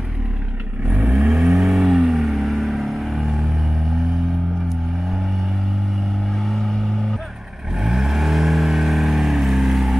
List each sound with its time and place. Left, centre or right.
0.8 s vehicle: right
1.3 s vehicle: centre
6.3 s vehicle: centre
7.7 s vehicle: centre